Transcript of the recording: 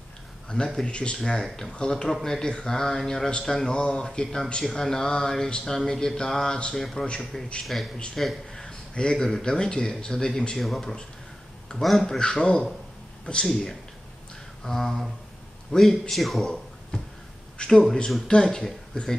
Она перечисляет там холотропное дыхание, расстановки, там психоанализ, там медитация и прочее, перечисляет, перечисляет. А я говорю, давайте зададим себе вопрос. К вам пришел пациент, вы психолог. Что в результате вы хотите?